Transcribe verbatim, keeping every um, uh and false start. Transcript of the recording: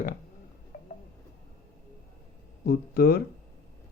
উত্তর।